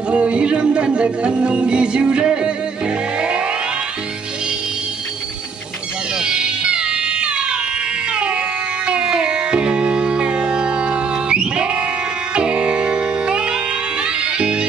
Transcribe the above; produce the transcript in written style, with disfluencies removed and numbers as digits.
Iramdanda khanungki jure.